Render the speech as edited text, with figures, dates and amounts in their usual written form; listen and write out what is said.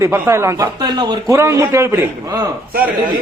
ಬರ್ತಾ ಇಲ್ಲ ಅಂತ. ಬರ್ತಾ ಇಲ್ಲ work. Quran ಮುಟ್ಟು ಹೇಳ್ಬಿಡಿ. ಸರ್.